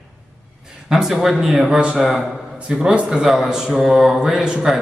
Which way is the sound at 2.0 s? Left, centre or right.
Centre.